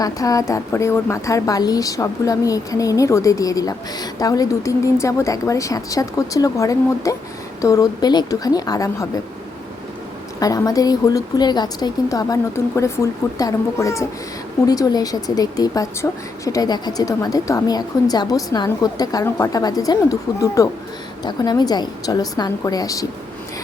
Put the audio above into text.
কাঁথা, তারপরে ওর মাথার বালিশ সবগুলো আমি এখানে এনে রোদে দিয়ে দিলাম। তাহলে 2-3 দিন যাবৎ একবারে স্যাঁত স্যাঁত করছিলো ঘরের মধ্যে, তো রোদ পেলে একটুখানি আরাম হবে। আর আমাদের এই হলুদ ফুলের গাছটাই কিন্তু আবার নতুন করে ফুল ফুটতে আরম্ভ করেছে, কুঁড়ি চলে এসেছে, দেখতেই পাচ্ছ, সেটাই দেখাচ্ছি তোমাদের। তো আমি এখন যাব স্নান করতে, কারণ কটা বাজে জানো? দুপুর 2টো। তখন আমি যাই, চলো স্নান করে আসি।